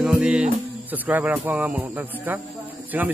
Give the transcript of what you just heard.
Channel-ni subscriber-rangko anga mol·molna sika. Chinga.